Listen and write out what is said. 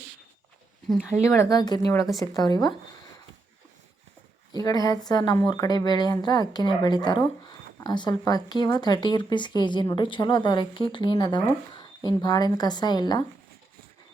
ಹಳ್ಳಿ ಒಳಗೆ ಗಿರಣಿ ಒಳಗೆ ಸಿಗ್ತಾವ್ರಿ ಇವ. ಈ ಕಡೆ ಹೆಚ್ಚು ನಮ್ಮೂರ ಕಡೆ ಬೆಳೆ ಅಂದ್ರೆ ಅಕ್ಕಿನೇ ಬೆಳಿತಾರು. ಸ್ವಲ್ಪ ಅಕ್ಕಿ ಇವ 30 ರುಪೀಸ್ ಕೆಜಿ ನೋಡಿರಿ. ಚಲೋ ಅದಾವ್ರಿ ಅಕ್ಕಿ, ಕ್ಲೀನ್ ಅದಾವು, ಏನು ಭಾಳ ಏನು ಕಸ ಇಲ್ಲ.